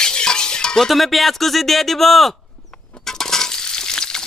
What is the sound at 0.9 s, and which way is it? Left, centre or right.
Speech, centre.